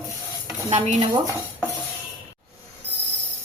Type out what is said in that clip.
নামিয়ে নেব।